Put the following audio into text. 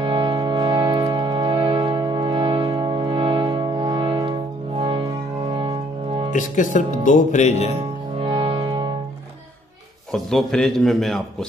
इसके सिर्फ दो फ्रेज हैं और दो फ्रेज में मैं आपको